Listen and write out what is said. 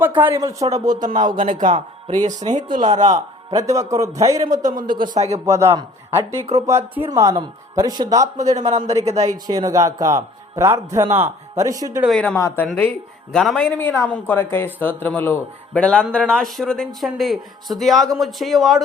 కార్యములు చూడబోతున్నావు గనుక ప్రియ స్నేహితులారా, ప్రతి ఒక్కరూ ధైర్యముతో ముందుకు సాగిపోదాం. అట్టి కృపా తీర్మానం పరిశుద్ధాత్మదేవుడు మనందరికీ దయచేయునుగాక. ప్రార్థన. పరిశుద్ధుడు అయిన మా తండ్రి, ఘనమైన మీ నామం కొరకై స్తోత్రములు. బిడలందరిని ఆశీర్వదించండి. స్తుతియాగము చేయవాడు.